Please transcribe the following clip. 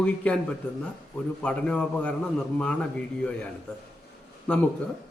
ഉപയോഗിക്കാൻ പറ്റുന്ന ഒരു പഠനോപകരണ നിർമ്മാണ വീഡിയോയാണിത്. നമുക്ക്